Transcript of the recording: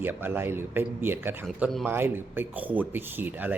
ยบอะไรหรือไปเบียดกระถางต้นไม้หรือไปขูดไปขีดอะไร